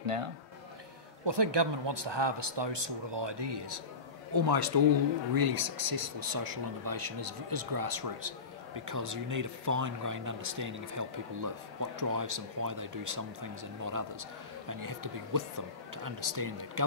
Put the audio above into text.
Now? Well, I think government wants to harvest those sort of ideas. Almost all really successful social innovation is grassroots, because you need a fine-grained understanding of how people live, what drives them, why they do some things and not others, and you have to be with them to understand that.